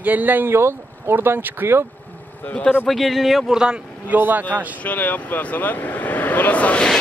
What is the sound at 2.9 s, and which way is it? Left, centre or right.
Speech, centre.